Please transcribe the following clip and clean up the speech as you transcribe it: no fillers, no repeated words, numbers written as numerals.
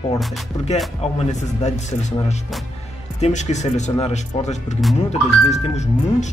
Portas. Porque há uma necessidade de selecionar as portas. Temos que selecionar as portas porque muitas das vezes temos muitos